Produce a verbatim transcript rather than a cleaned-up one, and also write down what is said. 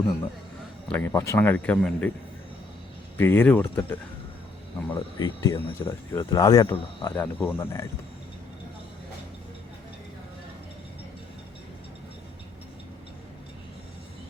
നിന്ന് അല്ലെങ്കിൽ ഭക്ഷണം കഴിക്കാൻ വേണ്ടി പേര് കൊടുത്തിട്ട് നമ്മൾ വെയിറ്റ് ചെയ്യുന്ന വെച്ചാൽ ജീവിതത്തിൽ ആദ്യമായിട്ടുള്ള ഒരു അനുഭവം തന്നെയായിരുന്നു.